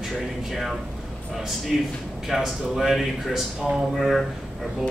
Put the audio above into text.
Training camp. Steve Castelletti, Chris Palmer are both